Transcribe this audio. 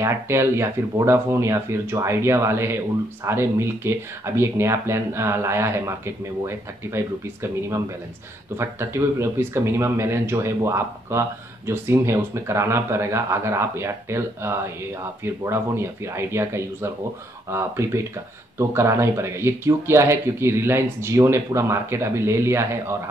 Airtel या फिर Vodafone या फिर जो आइडिया वाले हैं उन सारे मिल के अभी एक नया प्लान लाया है मार्केट में, वो है 35 रुपीज़ का मिनिमम बैलेंस। तो 35 रुपीज़ का मिनिमम बैलेंस जो है वो आपका जो सिम है उसमें कराना पड़ेगा अगर आप एयरटेल या फिर वोडाफोन या फिर आइडिया का यूज़र हो प्रीपेड का, तो कराना ही पड़ेगा। ये क्यों किया है? क्योंकि रिलायंस जियो ने पूरा मार्केट अभी ले लिया है और।